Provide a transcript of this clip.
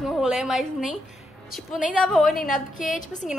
No rolê, mas nem, tipo, nem dava oi nem nada, porque, tipo assim,